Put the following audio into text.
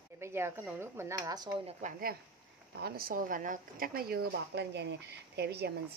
Thì bây giờ cái nồi nước mình nó đã sôi nè các bạn thấy không? Đó, nó sôi và nó chắc nó dưa bọt lên vậy nè. Thì bây giờ mình